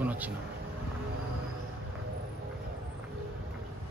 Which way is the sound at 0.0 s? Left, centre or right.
Centre.